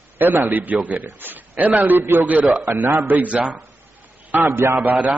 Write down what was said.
အဲ့ဒါလေးပြောခဲ့တယ်။အဲ့ဒါလေးပြောခဲ့တော့ အနာဘိဇာအဗျာပါဒ။